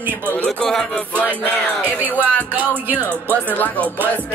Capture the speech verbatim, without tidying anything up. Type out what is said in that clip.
But look who having fun now. Everywhere I go, yeah, bustin' like a bus.